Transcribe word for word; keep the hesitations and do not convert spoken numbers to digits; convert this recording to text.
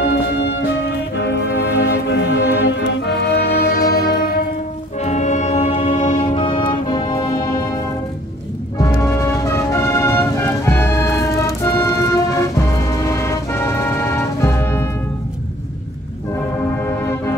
(no speech)